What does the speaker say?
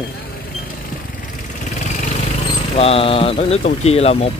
Và đất nước Campuchia là một